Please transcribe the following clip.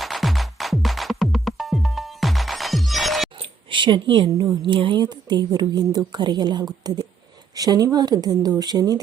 ಶನಿಯನ್ನು ನ್ಯಾಯದ ದೇವರು ಎಂದು ಕರೆಯಲಾಗುತ್ತದೆ. ಶನಿವಾರದಂದು ಶನಿ.